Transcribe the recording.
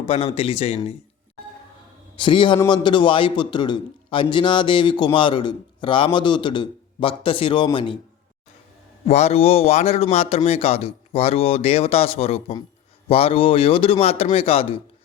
రూపాన తెలియచేయండి. శ్రీ హనుమంతుడు వాయుపుత్రుడు, అంజనాదేవి కుమారుడు, రామదూతుడు, భక్త శిరోమణి. వారు ఓ వానరుడు మాత్రమే కాదు, వారు ఓ దేవతా స్వరూపం. వారు ఓ యోధుడు మాత్రమే కాదు.